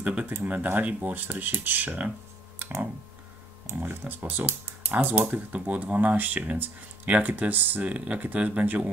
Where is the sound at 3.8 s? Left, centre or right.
Right.